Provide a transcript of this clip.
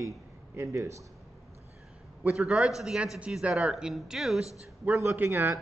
Induced. With regards to the entities that are induced, we're looking at